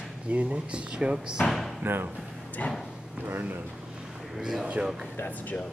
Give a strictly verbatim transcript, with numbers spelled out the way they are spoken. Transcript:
Unix jokes? No. Damn. There are none. This is a joke. That's a joke.